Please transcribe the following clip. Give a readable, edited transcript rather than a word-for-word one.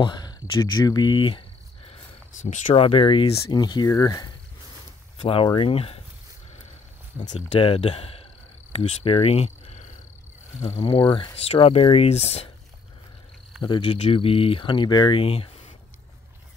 Jujube, some strawberries in here flowering. That's a dead gooseberry. More strawberries, another jujube, honeyberry.